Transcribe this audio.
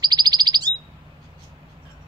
(no speech)